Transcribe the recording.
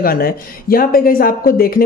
लगाना है। यहाँ पे गाइस आपको देखने